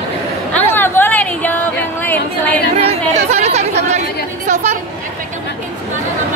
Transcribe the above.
Aku nggak boleh nih jawab yang lain selain Sorry, satu lagi. So far. Efeknya mungkin sekarang.